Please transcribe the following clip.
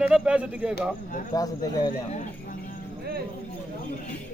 பேசுறது கேட்கும். பேசுறதே கேட்கலையா?